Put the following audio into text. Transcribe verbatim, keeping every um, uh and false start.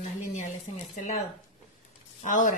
Unas lineales en este lado. Ahora,